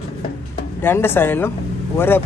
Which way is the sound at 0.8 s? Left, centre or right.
Centre.